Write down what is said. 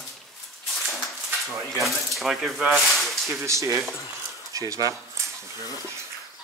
Right, you go, Nick. Can I give this to you? Cheers, man. Thank you very much.